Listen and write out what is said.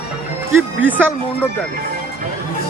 কি বিশাল মণ্ডপ দেখো।